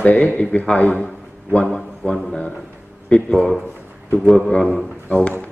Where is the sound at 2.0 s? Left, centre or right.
Left.